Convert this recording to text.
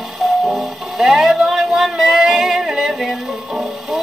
There's only one man living.